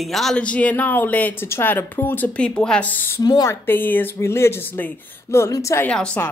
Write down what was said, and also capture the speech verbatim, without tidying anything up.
Theology and all that to try to prove to people how smart they is religiously. Look, let me tell y'all something.